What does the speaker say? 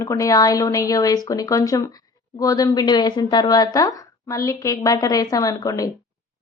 అనుకోండి, ఆయిల్ నెయ్యి వేసుకుని కొంచెం గోధుమ పిండి వేసిన తర్వాత మళ్ళీ కేక్ బ్యాటర్ వేసామనుకోండి.